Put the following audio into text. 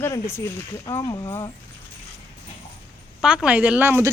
ரெண்டு சீடு இருக்குது. ஆமாம், பார்க்கலாம். இதெல்லாம் முதிர்ச்சி.